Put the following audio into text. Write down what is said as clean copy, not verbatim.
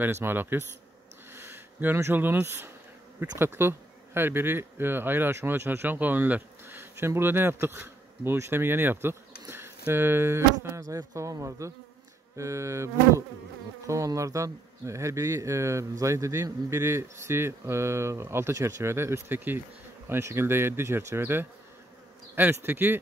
Ben İsmail Akyüz. Görmüş olduğunuz 3 katlı, her biri ayrı aşamada çalışan koloniler. Şimdi burada ne yaptık? Bu işlemi yeni yaptık. 3 tane zayıf kovan vardı. Bu kovanlardan her biri zayıf dediğim, birisi 6 çerçevede, üstteki aynı şekilde 7 çerçevede, en üstteki.